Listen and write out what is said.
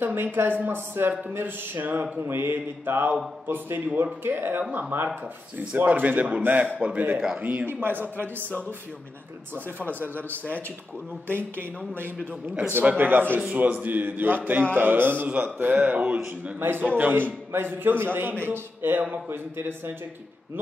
Também traz um certo merchan com ele e tal, posterior, porque é uma marca. Sim, você pode vender demais. Boneco, pode vender carrinho. E mais a tradição do filme, né? Tradição. Você fala 007, não tem quem não lembre de algum personagem. Você vai pegar pessoas de 80 anos até hoje, né? Mas o que eu me lembro é uma coisa interessante aqui.